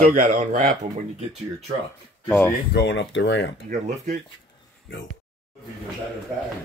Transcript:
Still got to unwrap them when you get to your truck because they ain't going up the ramp. You got a lift gate? No. Be the better bag.